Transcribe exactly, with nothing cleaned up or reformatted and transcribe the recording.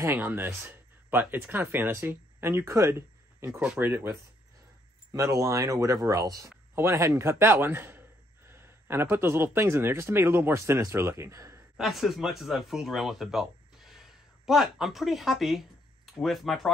Hang on this, but it's kind of fantasy, and you could incorporate it with metal line or whatever else. I went ahead and cut that one, and I put those little things in there just to make it a little more sinister looking. That's as much as I've fooled around with the belt. But I'm pretty happy with my progress.